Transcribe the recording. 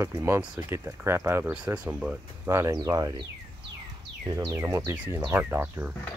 Took me months to get that crap out of their system, but not anxiety. You know what I mean? I'm going to be seeing a heart doctor.